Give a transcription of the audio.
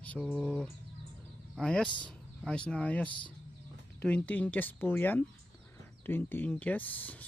So ayos, ayos na ayos. 20 inches po yan. 20 inches.